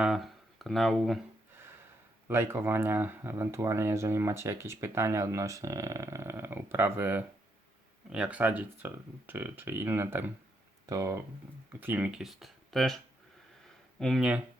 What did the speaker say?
Kanału, lajkowania, ewentualnie jeżeli macie jakieś pytania odnośnie uprawy, jak sadzić, czy inne tam, to filmik jest też u mnie.